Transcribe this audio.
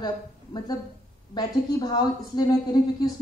मतलब बैठकी भाव इसलिए मैं कह रही हूँ क्योंकि उसमें।